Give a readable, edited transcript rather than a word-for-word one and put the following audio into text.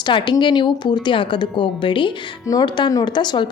ಸ್ಟಾರ್ಟಿಂಗೇ ನೀವು ಪೂರ್ತಿ ಹಾಕೋದಕ್ಕೆ ಹೋಗಬೇಡಿ, ನೋಡ್ತಾ ನೋಡ್ತಾ ಸ್ವಲ್ಪ.